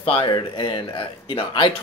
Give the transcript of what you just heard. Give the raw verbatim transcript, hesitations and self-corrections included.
Fired, and uh, you know, I.